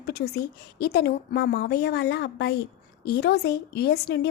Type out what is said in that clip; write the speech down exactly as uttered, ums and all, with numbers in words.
చూసి, ఇతను మా మావయ్య వాళ్ళ అబ్బాయి, ఈరోజే యుఎస్ నుండి.